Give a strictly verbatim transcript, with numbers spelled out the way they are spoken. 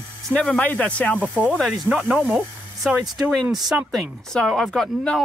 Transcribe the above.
It's never made that sound before. That is not normal. So it's doing something. So I've got no